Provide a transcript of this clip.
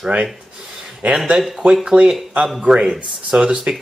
Right? And that quickly upgrades, so to speak.